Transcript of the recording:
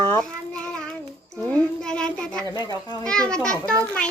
บ เดี๋ยวแม่จะเอาข้าวให้เพื่อนข้าวหอมแป๊บนึง ต้มไหม